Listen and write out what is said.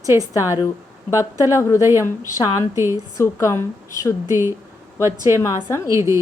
చేస్తారు. భక్తుల హృదయం శాంతి, సుఖం, శుద్ధి వచ్చే మాసం ఇది.